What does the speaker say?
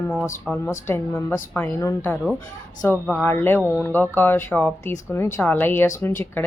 Almost 10 members పైన ఉంటారు. So వాళ్ళే ఓన్గా ఒక షాప్ తీసుకుని చాలా ఇయర్స్ నుంచి ఇక్కడే.